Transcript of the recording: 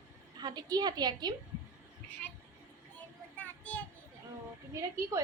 হাতী, কি হাতী আঁকিম? অঁ, তুমি এতিয়া কি কৈ?